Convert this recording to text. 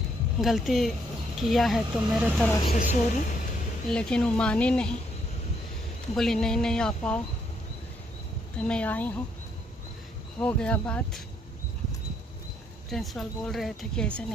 गलती किया है तो मेरे तरफ से सॉरी, लेकिन वो मानी नहीं, बोली नहीं नहीं आप आओ। तो मैं आई हूँ, हो गया बात। प्रिंसिपल बोल रहे थे कि ऐसे नहीं।